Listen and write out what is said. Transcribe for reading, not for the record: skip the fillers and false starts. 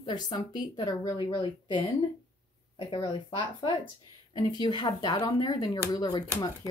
There's some feet that are really, really thin, like a really flat foot. And if you had that on there, then your ruler would come up here.